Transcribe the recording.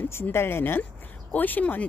진달래는 꽃이 먼저.